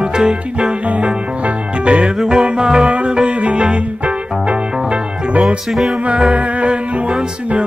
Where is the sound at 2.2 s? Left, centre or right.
Centre.